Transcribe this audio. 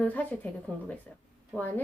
사실 되게 궁금했어요. 보아는.